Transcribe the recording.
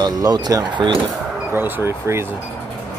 A low temp freezer, grocery freezer.